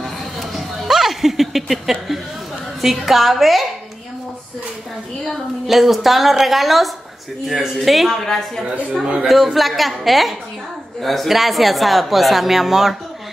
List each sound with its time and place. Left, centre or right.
0.4 s a sound: centre
0.8 s a woman's voice: centre
5.2 s a woman's voice: centre
9.0 s a woman's voice: centre
9.3 s a woman's voice: centre